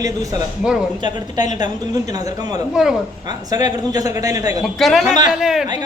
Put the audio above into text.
दिवसाला. बरोबर. तुमच्याकडे ते टॅलेंट आहे म्हणून तुम्ही 2-3 हजार कमवला. बरोबर. हा, सगळ्याकडे तुमच्यासारखं टॅलेंट आहे का? मग करा ना थांबा. talent. ऐका.